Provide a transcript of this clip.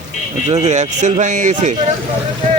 Axle ভেঙে গেছে।